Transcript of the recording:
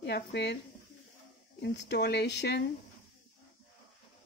या फिर इंस्टॉलेशन।